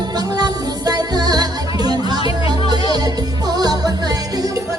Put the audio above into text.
ฟังลำอยู่สายตาไอเปลี่ยนทางไปพ่อคนใหม่ลืมคน